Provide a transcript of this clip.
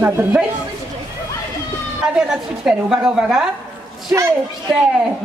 Na drżeć. A na 3, 4. Uwaga, uwaga. 3, 4.